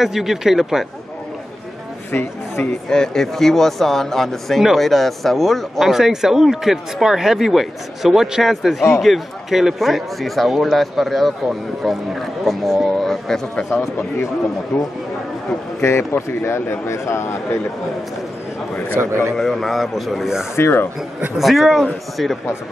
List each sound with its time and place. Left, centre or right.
0.0 s speech: centre
2.1 s speech: left
2.9 s speech: centre
15.8 s speech: left
18.9 s a man's voice: right
19.3 s speech: centre
20.5 s speech: left
21.4 s speech: centre